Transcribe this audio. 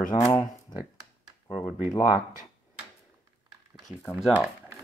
Horizontal, where it would be locked, the key comes out.